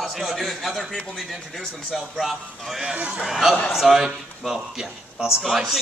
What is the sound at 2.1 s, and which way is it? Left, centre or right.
Speech, centre.